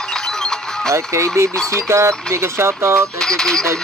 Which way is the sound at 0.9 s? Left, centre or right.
Right.